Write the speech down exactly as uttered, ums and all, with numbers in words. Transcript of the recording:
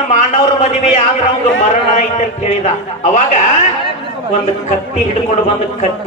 ಮಾನವರ ಮದುವೆ ಆದ್ರ ಅವಂಗ ಮರಣ ಐತೆ ಅಂತ ಹೇಳಿದ. ಅವಾಗ ಒಂದು ಕತ್ತಿ ಹಿಡ್ಕೊಂಡು ಬಂದು ಕತ್ತಿ.